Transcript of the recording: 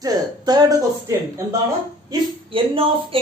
Third question എന്താണ്? If n of